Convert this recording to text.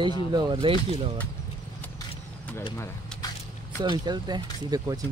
देशी ब्लॉगर, देशी ब्लॉगर। गड़मरा। सो अभी चलते हैं सीधे कोचिंग।